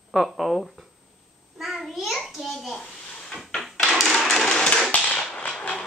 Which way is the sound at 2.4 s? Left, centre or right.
Centre.